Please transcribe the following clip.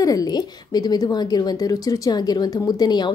ಅದರಲ್ಲಿ ಮೆದು ಮೆದುವಾಗಿರುವಂಥ ರುಚಿ ರುಚಿಯಾಗಿರುವಂಥ ಮುದ್ದೆನ ಯಾವ